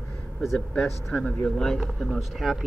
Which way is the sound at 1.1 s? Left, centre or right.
Left.